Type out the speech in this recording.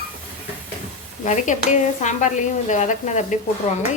வதக்கி அப்படியே சாம்பார்லேயும் இந்த வதக்குனதை அப்படியே போட்டுருவாங்க.